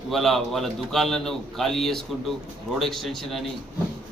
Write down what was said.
ఇవాళ వాళ్ళ దుకాణాలను ఖాళీ చేసుకుంటూ రోడ్ ఎక్స్టెన్షన్ అని.